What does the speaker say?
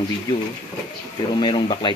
Video, pero mayroong backlight.